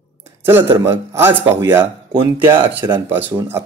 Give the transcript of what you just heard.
चला तर मग आज पाहूया कोणत्या अक्षरांपासून.